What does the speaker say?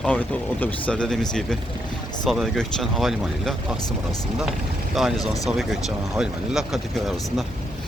Evet, otobüsler dediğimiz gibi Sabiha Gökçen Havalimanı ile Taksim arasında ve aynı zamanda Sabiha Gökçen Havalimanı ile Kadıköy arasında.